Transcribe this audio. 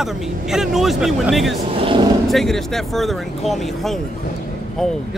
Me. It annoys me when niggas take it a step further and call me home. Home.